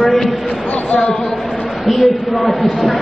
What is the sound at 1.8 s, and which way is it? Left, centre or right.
A man's voice, centre.